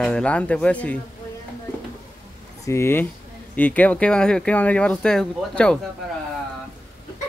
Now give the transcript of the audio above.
Adelante, pues, sí. Sí. ¿Y qué van a hacer? ¿Qué van a llevar ustedes, chau? Para.